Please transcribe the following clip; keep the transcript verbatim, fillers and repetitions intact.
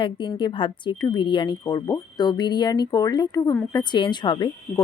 একদিনকে ভাবছি একটু বিরিয়ানি করব। তো বিরিয়ানি করলে একটু মুখটা চেঞ্জ হবে।